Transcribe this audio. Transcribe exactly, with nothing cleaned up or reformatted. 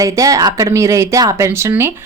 అయితే అక్కడ మీరైతే ఆ పెన్షన్ని.